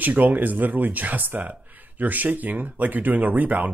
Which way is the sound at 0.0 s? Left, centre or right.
Right.